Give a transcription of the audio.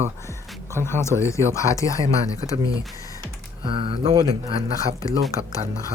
ค่อนข้างสวยทีเดียว part ที่ให้มาเนี่ยก็จะมี โล่หนึ่งอันนะครับ เป็นโล่กัปตันนะครับ